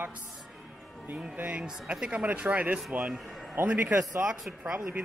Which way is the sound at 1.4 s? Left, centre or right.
Centre.